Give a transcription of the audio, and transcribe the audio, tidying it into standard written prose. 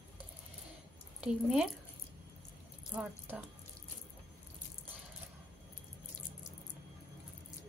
ডিমের ভর্তা।